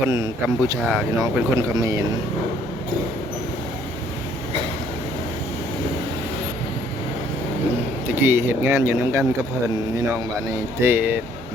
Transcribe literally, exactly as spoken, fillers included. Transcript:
คนกัมพูชาพี่น้องเป็นคนเขมร อืมตะกี้เฮ็ดงานอยู่นำกันกับเพิ่นพี่น้องบัดนี้เท